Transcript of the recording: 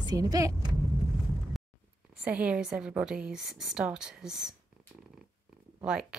See you in a bit. So here is everybody's starters, like.